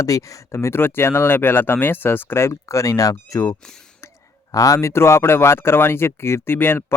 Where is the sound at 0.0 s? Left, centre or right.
Left.